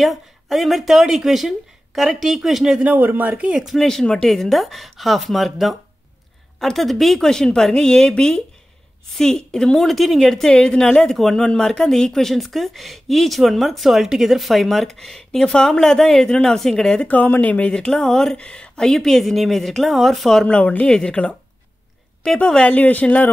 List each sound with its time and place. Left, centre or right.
0.0 s speech: centre
3.0 s speech: right
3.6 s speech: centre
7.2 s speech: centre
9.1 s speech: centre
9.8 s speech: centre
10.8 s speech: centre
17.1 s speech: left
17.7 s speech: centre
18.4 s speech: left
18.8 s speech: centre
20.4 s speech: left
22.4 s speech: left
22.7 s speech: left